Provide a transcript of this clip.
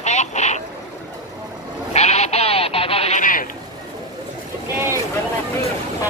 Enak apa Pak Kok ini? Iki.